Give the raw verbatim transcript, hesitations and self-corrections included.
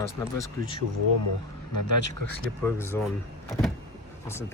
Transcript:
У нас на безключовому, на датчиках сліпих зон.